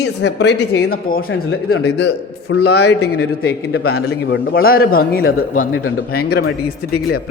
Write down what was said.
ഈ സെപ്പറേറ്റ് ചെയ്യുന്ന പോർഷൻസിൽ ഇത് കണ്ടോ, ഇത് ഫുള്ളായിട്ട് ഇങ്ങനെ ഒരു തേക്കിന്റെ പാനലിങ് പോയിട്ടുണ്ട്. വളരെ ഭംഗിയിൽ അത് വന്നിട്ടുണ്ട്. ഭയങ്കരമായിട്ട് ഈസ്തറ്റിക്കലി.